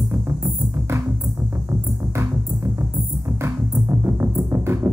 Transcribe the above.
(no speech)